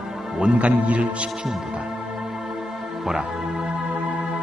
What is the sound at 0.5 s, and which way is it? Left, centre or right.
Speech, right.